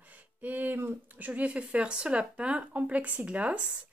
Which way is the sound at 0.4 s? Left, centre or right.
Right.